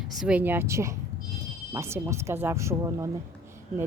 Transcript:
Свиняче. Массімо сказав, що воно не.